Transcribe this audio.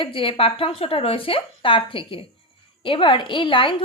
যে পাঠ্যাংশটা রয়েছে তার থেকে। এবার এই লাইন।